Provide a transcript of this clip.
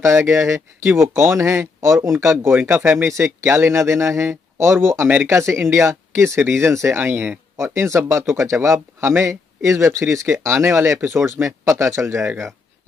बताया गया है कि वो कौन है और उनका गोयनका फैमिली से क्या लेना देना है और वो अमेरिका से इंडिया किस रीज़न से आई हैं। और इन सब बातों का जवाब हमें इस वेब सीरीज़ के आने वाले एपिसोड्स में पता चल जाएगा।